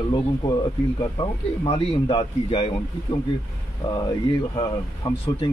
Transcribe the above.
लोगों को अपील करता हूँ कि माली इमदाद की जाए उनकी, क्योंकि ये हम सोचेंगे।